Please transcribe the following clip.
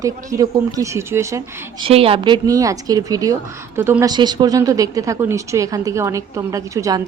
কীরকম কী সিচুয়েশান, সেই আপডেট নিয়েই আজকের ভিডিও। তো তোমরা শেষ পর্যন্ত দেখতে থাকো, নিশ্চয়ই এখান থেকে অনেক তোমরা কিছু জানতে।